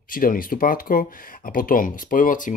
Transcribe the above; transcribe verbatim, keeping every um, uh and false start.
Přídavný stupátko a potom spojovací.